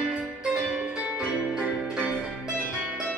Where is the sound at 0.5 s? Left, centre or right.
Right.